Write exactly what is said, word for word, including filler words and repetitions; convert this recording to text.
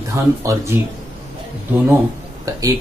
धन और जीव दोनों का एक।